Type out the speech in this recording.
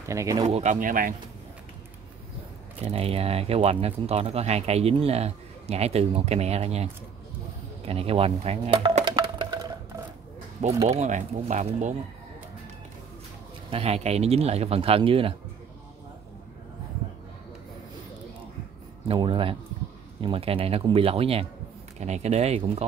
Cây này cây nu của công nha các bạn. Cây này cái hoành nó cũng to, nó có hai cây dính nhảy từ một cây mẹ ra nha. Cây này cái hoành khoảng 44 các bạn, 43 44. Nó hai cây nó dính lại cái phần thân dưới nè. Nu nữa bạn. Nhưng mà cây này nó cũng bị lỗi nha. Cây này cái đế thì cũng có.